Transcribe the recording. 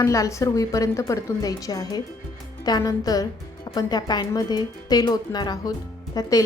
लालसर होईपर्यंत परतून द्यायचे आहेत. त्यानंतर आपण त्या पॅनमध्ये तेल ओतणार आहोत. त्या तेल.